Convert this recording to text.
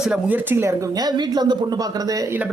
சில முயற்சிகள் இறங்குவீங்க. வீட்டில் வந்து பொண்ணு பார்க்கறது இல்லை.